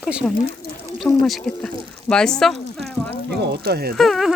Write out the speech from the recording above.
끝이 없나? 엄청 맛있겠다. 맛있어? 이거 어디다 해야 돼?